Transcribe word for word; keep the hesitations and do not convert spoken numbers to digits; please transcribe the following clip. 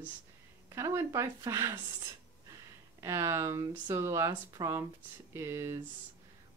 Kind of went by fast. Um, so the last prompt is,